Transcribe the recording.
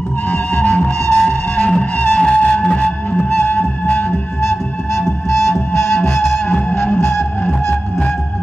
(no speech)